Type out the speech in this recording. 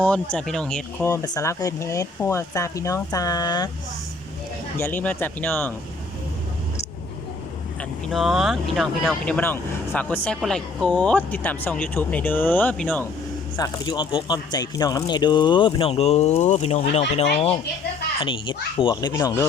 นจ้าพี่น้อง เห็ดโคน ภาษาลาวเอิ้นเห็ดปวกจ้าพี่น้องจ้า อย่าลืมนะจ้าพี่น้อง อันพี่น้อง พี่น้อง พี่น้อง พี่น้อง พี่น้อง ฝากกดแชร์ กดไลค์ กดติดตามช่องยูทูบหน่อยเด้อพี่น้อง ฝากเข้าไปอยู่อ้อมอกอ้อมใจพี่น้องนำแน่เด้อพี่น้องเด้อ พี่น้อง พี่น้อง พี่น้อง อันนี้เห็ดปวกเด้อพี่น้องเด้อ